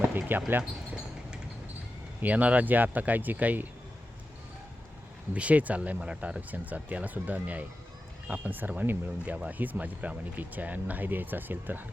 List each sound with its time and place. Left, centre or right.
0.0 s basketball bounce: right
2.2 s speech: right
5.3 s speech: centre